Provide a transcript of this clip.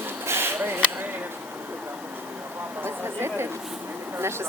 Без газети наша.